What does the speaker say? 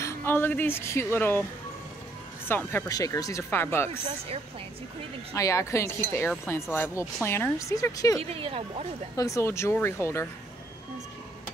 Oh, look at these cute little salt and pepper shakers. These are $5. They were just air plants. You couldn't even keep. Oh yeah, I couldn't keep the air plants alive. Little planters. These are cute. Even if I water them. Look at this little jewelry holder. That's cute.